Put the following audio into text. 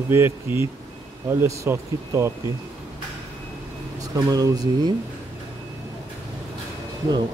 Ver aqui, olha só que top. Os camarãozinhos. Não,